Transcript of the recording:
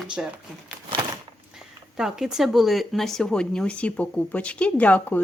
Джерки. Так, і це були на сьогодні усі покупочки. Дякую.